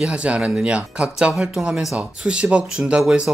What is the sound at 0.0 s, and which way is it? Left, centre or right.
Speech, centre.